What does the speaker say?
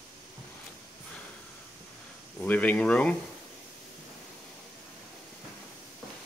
Living room.